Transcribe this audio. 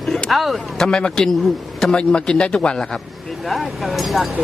เอา ทำไมมากินได้ทุกวันล่ะครับ กินได้ก็อยากกิน